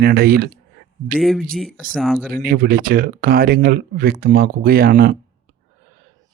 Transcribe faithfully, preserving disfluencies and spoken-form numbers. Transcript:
ിടയിൽ ദേവ്ജി സാഗറിനെ വിളിച്ച് കാര്യങ്ങൾ വ്യക്തമാക്കുകയാണ്.